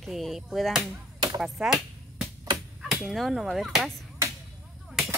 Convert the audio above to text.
Que puedan pasar. Si no, no va a haber paso.